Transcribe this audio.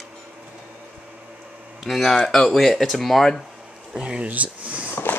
And oh wait, it's a mod. Here's.